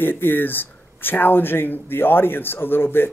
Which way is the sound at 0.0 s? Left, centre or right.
Left.